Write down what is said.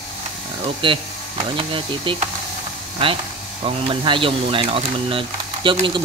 Ok, giữa những cái chi tiết đấy. Còn mình hay dùng đồ này nọ thì mình chốt những cái.